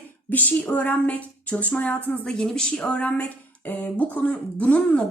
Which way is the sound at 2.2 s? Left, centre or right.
Centre.